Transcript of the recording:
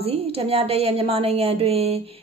ဓားပြတိုက်ရဲ့ မြန်မာနိုင်ငံအတွင်း။